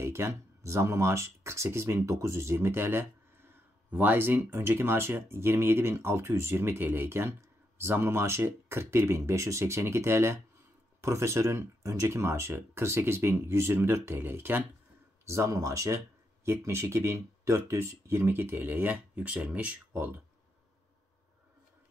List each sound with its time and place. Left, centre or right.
0.0 s speech: right
15.2 s speech: right
16.4 s speech: right; by 19.8 s centre
19.9 s speech: right